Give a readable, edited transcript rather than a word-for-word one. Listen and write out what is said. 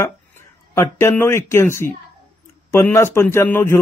98815095 0.